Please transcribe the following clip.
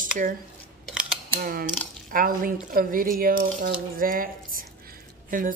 I'll link a video of that in the